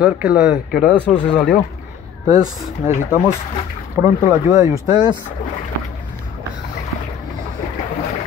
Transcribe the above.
Que la quebrada eso se salió. Entonces necesitamos pronto la ayuda de ustedes.